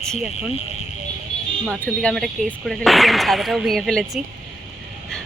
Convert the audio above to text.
এখন মাঝখান থেকে আমি একটা কেস করে ফেলেছি, আমি ছাতাটাও ভেঙে ফেলেছি।